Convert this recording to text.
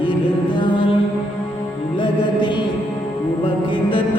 இருந்தால் உலகத்தில் உமக்கு இந்த.